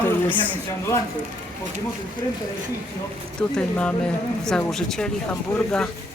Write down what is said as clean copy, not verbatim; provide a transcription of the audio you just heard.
Tutaj mamy założycieli Hamburga.